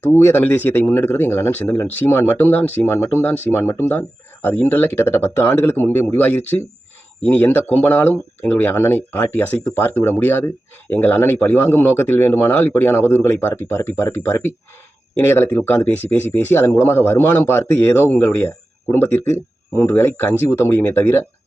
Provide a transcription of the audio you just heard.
தூய தமிழ் தேசியத்தை முன்னெடுக்கிறது எங்கள் அண்ணன் செந்தமிழன் சீமான் மட்டும்தான், சீமான் மட்டும்தான், சீமான் மட்டும்தான். அது இன்றல்ல, கிட்டத்தட்ட 10 ஆண்டுகளுக்கு முன்பே முடிவாயிருச்சு. இனி எந்த கொம்பனாலும் எங்களுடைய அண்ணனை ஆட்டி அசைத்து பார்த்து விட முடியாது. எங்கள் அண்ணனை பழிவாங்கும் நோக்கத்தில் வேண்டுமானால் இப்படியான அவதூறுகளை பரப்பி பரப்பி பரப்பி பரப்பி இணையதளத்தில் உட்கார்ந்து பேசி பேசி பேசி அதன் மூலமாக வருமானம் பார்த்து ஏதோ உங்களுடைய குடும்பத்திற்கு 3 வேளை கஞ்சி ஊற்ற முடியுமே தவிர.